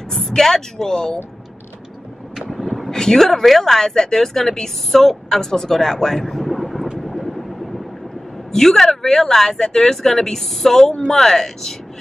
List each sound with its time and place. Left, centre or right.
0.3 s speech: centre
0.9 s speech: left
2.5 s vehicle: centre
2.9 s speech: centre
7.0 s vehicle: centre
8.5 s speech: centre